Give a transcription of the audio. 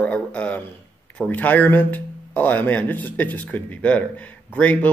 for retirement. Oh man, it just couldn't be better. Great little.